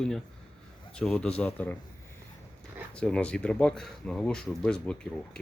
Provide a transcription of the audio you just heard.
Цього дозатора. Це у нас гідробак, наголошую, без блокировки.